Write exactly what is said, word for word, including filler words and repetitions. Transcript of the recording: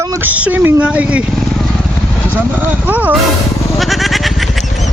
Mag-swimming nga eh. Sasama ka. Oo.